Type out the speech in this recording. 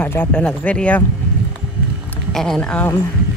I dropped another video. And